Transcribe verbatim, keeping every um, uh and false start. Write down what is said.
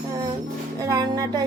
রান্নাটা।